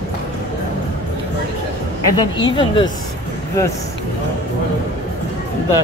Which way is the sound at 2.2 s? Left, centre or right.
Centre.